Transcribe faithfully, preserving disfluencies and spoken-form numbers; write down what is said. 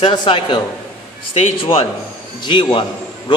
Cell cycle, stage one, G one.